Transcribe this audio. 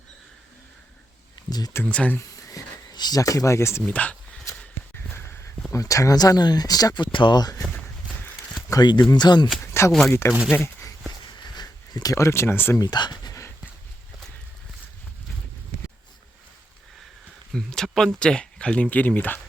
이제 등산 시작해봐야겠습니다. 장안산은 시작부터 거의 능선 타고 가기 때문에 그렇게 어렵진 않습니다. 첫 번째 갈림길입니다.